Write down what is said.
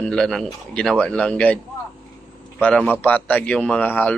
Nila ng ginawa nilang guide para mapatag yung mga halo.